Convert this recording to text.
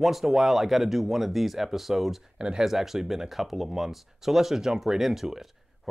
Once in a while, I got to do one of these episodes, and it has actually been a couple of months, so let's just jump right into it.